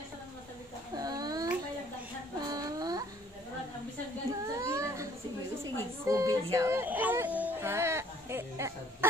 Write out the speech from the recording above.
Ah. Ah. Sige, sige, COVID ya. Eh, eh.